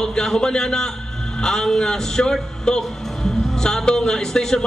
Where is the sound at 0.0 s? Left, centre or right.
Centre.